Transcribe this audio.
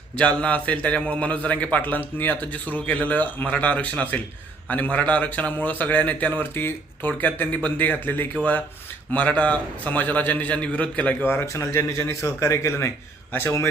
जालना असेल, त्याच्यामुळं मनोज जरांगे पाटलांनी आता जे सुरू केलेलं मराठा आरक्षण असेल आणि मराठा आरक्षणामुळं सगळ्या नेत्यांवरती थोडक्यात त्यांनी बंदी घातलेली किंवा मराठा समाजाला ज्यांनी ज्यांनी विरोध केला किंवा आरक्षणाला ज्यांनी ज्यांनी सहकार्य केलं नाही अशा.